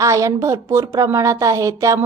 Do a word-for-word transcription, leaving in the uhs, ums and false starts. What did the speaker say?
Iron भरपूर प्रमाणात आहे, त्यामुळे.